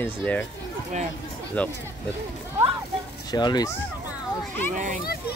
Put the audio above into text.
Is there. Where? Look, but she always. What's she wearing?